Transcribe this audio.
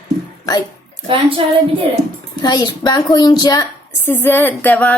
Ay. Ben çağırabilirim. Hayır, ben koyunca size devam.